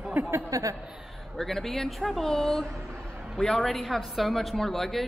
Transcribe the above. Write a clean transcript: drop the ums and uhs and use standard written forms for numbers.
We're gonna be in trouble. We already have so much more luggage.